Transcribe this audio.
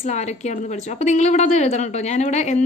ആരൊക്കെയാണെന്ന് പഠിച്ചു. അപ്പോൾ നിങ്ങളിവിടെ അത് എഴുതണം കേട്ടോ. ഞാനിവിടെ.